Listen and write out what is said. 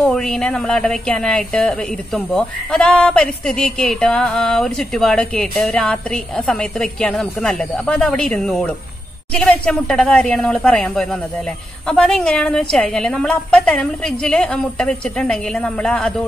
കോഴീനെ നമ്മൾ അടവയ്ക്കാനായിട്ട് ഇരുത്തുമ്പോൾ അത് ആ പരിസ്ഥിതിയൊക്കെ ആയിട്ട് ആ ഒരു ചുറ്റുപാടൊക്കെ ആയിട്ട് രാത്രി സമയത്ത് വെക്കുകയാണ് നമുക്ക് നല്ലത്. അപ്പൊ അത് അവിടെ ഇരുന്നോളും. ഫ്രിഡ്ജിൽ വെച്ച മുട്ടയുടെ കാര്യമാണ് നമ്മൾ പറയാൻ പോയി വന്നത് അല്ലേ. അപ്പൊ അതെങ്ങനെയാണെന്ന് വെച്ച് കഴിഞ്ഞാൽ നമ്മൾ അപ്പം തന്നെ നമ്മൾ ഫ്രിഡ്ജിൽ മുട്ട വെച്ചിട്ടുണ്ടെങ്കിൽ നമ്മൾ.